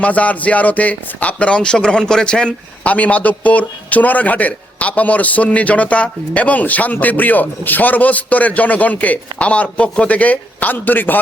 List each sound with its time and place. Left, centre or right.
0.0 s a man's voice: centre